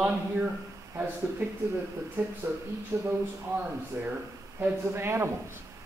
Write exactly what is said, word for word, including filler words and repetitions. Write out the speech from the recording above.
Here has depicted at the tips of each of those arms there heads of animals.